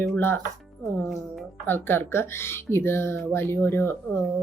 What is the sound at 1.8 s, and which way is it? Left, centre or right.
Speech, left.